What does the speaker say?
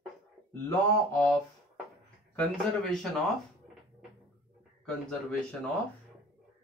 Law of conservation of.